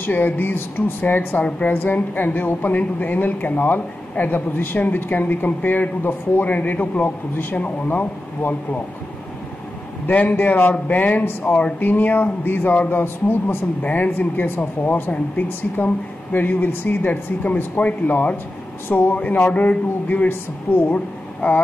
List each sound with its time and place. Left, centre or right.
0.0 s a woman's voice: left
10.0 s a woman's voice: left
13.8 s a woman's voice: left
15.0 s a woman's voice: left
18.9 s speech: left
19.1 s a woman's voice: left